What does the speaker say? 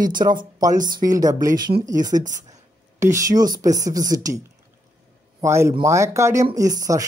Feature of pulsed field ablation is its tissue specificity. While myocardium is